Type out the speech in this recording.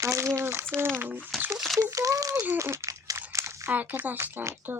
Bayıldım. Çok güzel. Arkadaşlar dur.